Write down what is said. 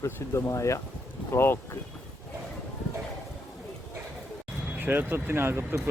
പ്രസിദ്ധമായ ക്ലോക്ക്. ക്ഷേത്രത്തിനകത്ത്.